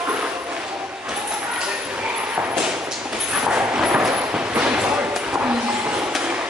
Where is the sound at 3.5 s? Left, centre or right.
Centre.